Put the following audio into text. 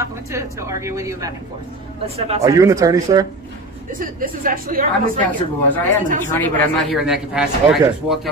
Going to argue with you back and forth. Let's step outside. Are you an attorney, sir? This is actually our I'm the town supervisor. I am an attorney, but I'm not here in that capacity. Okay. I just walked up.